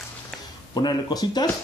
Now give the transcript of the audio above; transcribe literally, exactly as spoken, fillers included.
Ponerle cositas.